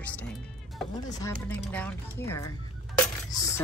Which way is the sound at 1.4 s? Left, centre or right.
Centre.